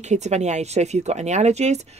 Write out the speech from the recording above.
Kids of any age. So if you've got any allergies,